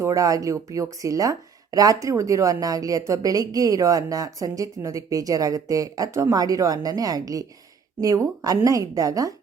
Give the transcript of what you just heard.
Soda ಆಗಲಿ ಉಪಯೋಗಿಸಿಲ್ಲ. ರಾತ್ರಿ ಉಳಿದಿರೋ ಅನ್ನ ಆಗಲಿ ಅಥವಾ ಬೆಳಗ್ಗೆ ಇರೋ ಅನ್ನ ಸಂಜೆ ತಿನ್ನೋದಕ್ಕೆ ಬೇಜಾರಾಗುತ್ತೆ, ಅಥವಾ ಮಾಡಿರೋ ಅನ್ನನೇ ಆಗಲಿ, ನೀವು ಅನ್ನ ಇದ್ದಾಗ.